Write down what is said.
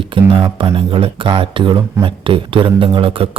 ആ പനകൾ കാറ്റുകളും മറ്റ് ദുരന്തങ്ങളൊക്കെ.